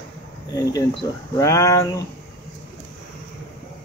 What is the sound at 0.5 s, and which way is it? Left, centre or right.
Speech, centre.